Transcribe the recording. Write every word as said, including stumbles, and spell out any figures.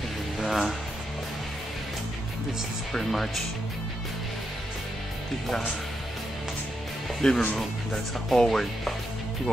And uh, this is pretty much the uh, living room. There's a hallway.